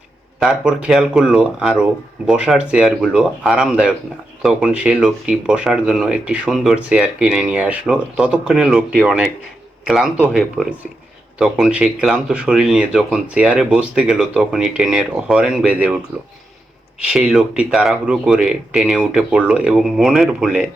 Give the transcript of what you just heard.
তারপর খেয়াল করলো আরও বসার চেয়ারগুলো আরামদায়ক না। তখন সে লোকটি বসার জন্য একটি সুন্দর চেয়ার কিনে নিয়ে আসলো। ততক্ষণে লোকটি অনেক ক্লান্ত হয়ে পড়েছে। তখন সেই ক্লান্ত শরীর নিয়ে যখন চেয়ারে বসতে গেল, তখনই ট্রেনের হরেন বেজে উঠল। সেই লোকটি তাড়াহুড়ো করে ট্রেনে উঠে পড়লো এবং মনের ভুলে।